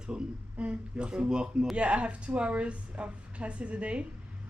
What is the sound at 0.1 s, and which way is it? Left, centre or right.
A woman's voice, right.